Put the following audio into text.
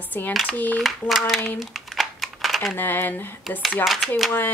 Santee line, and then the Ciate one.